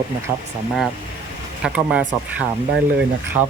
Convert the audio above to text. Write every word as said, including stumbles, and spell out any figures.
นะครับ สามารถ ทักเข้ามาสอบถามได้เลยนะครับ